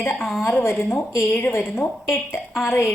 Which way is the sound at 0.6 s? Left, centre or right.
Left.